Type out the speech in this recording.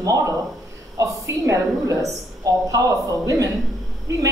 Model of female rulers or powerful women.